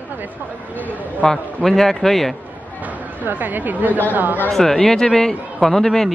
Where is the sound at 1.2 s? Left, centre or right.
Centre.